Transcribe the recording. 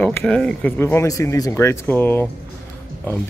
Okay, because we've only seen these in grade school.